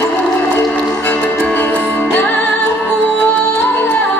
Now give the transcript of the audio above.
(no speech)